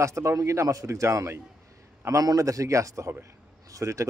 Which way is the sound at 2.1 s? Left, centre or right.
Right.